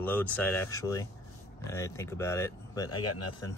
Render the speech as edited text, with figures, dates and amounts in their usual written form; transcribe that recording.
Load side, actually, I think about it, but I got nothing.